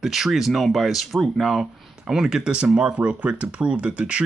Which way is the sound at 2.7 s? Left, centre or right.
Right.